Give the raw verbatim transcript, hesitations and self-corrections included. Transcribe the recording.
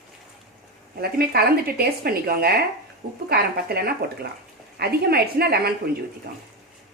எல்லாத்தையுமே கலந்துட்டு டேஸ்ட் பண்ணிக்கோங்க. உப்பு காரம் பத்தலைன்னா போட்டுக்கலாம். அதிகமாகிடுச்சுன்னா லெமன் புழிஞ்சு ஊற்றிக்கோங்க.